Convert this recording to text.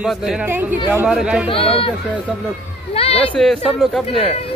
बात नहीं, ये हमारे छोटे भाई जैसे हैं सब लोग, वैसे सब लोग अपने हैं।